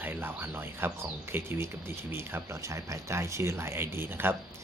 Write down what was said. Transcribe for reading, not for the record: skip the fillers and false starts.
ทยลาวฮานอยครับของ KTV กับ DTV ครับเราใช้ภายใต้ชื่อ Line ID นะครับ